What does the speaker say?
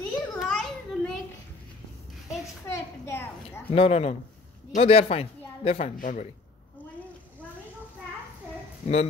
These lines make it trip down. No, no, no. No, they are fine. Yeah. They're fine. Don't worry. When we go faster. No.